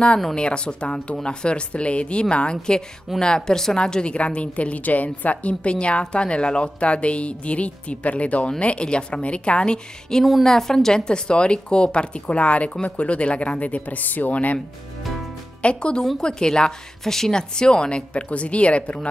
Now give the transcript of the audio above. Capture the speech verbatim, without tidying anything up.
Non era soltanto una first lady, ma anche un personaggio di grande intelligenza, impegnata nella lotta dei diritti per le donne e gli afroamericani in un frangente storico particolare come quello della Grande Depressione. Ecco dunque che la fascinazione, per così dire, per una